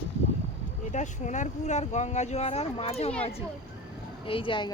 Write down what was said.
এটা সোনারপুর আর গঙ্গাজোয়ার আর মাঝামাঝি এই জায়গা।